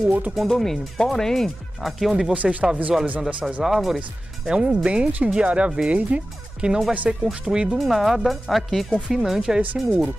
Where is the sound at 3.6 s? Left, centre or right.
Centre.